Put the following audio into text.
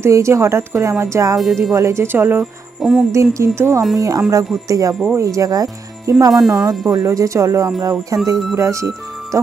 তো এই যে হঠাৎ করে আমার যা যদি বলে যে চলো অমুক দিন কিন্তু আমরা ঘুরতে যাব এই জায়গায়, কিংবা আমার ননদ বললো যে চলো আমরা ওইখান থেকে ঘুরে আসি।